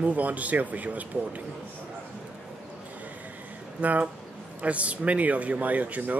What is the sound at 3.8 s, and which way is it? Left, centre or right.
Speech, right.